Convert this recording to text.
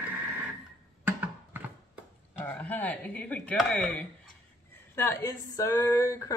All right, here we go. That is so